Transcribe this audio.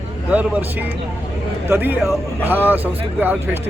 दरवर्षी कधी हा संस्कृती आर्ट फेस्टिवल.